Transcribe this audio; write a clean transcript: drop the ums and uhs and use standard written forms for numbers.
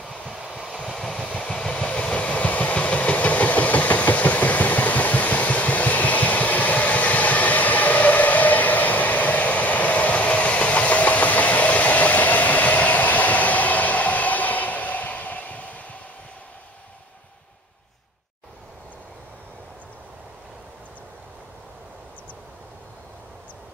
(no speech)